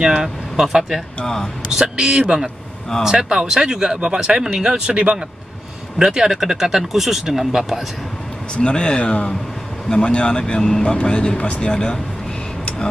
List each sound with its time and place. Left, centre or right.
0.0 s speech: centre
1.2 s speech: centre
1.7 s speech: centre
8.5 s speech: left
11.7 s speech: centre